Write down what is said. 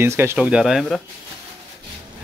Jeans का stock जा रहा है मेरा।